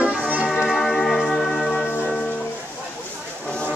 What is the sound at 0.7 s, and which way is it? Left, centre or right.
Music, centre.